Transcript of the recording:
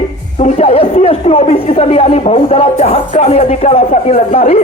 तुमच्या SC, ST, OBC साठी आणि बहुजनाच्या हक्क आणि अधिकारासाठी लढणारी.